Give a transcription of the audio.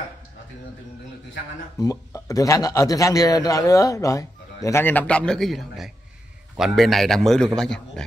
Tiền xăng, ở tiền xăng thì ra nữa rồi. Tiền xăng thì 500 nữa cái gì đâu. Đấy. Còn bên này đang mới luôn các bác nhé. Đây.